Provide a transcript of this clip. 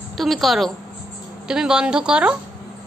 তুমি করো, তুমি বন্ধ করো।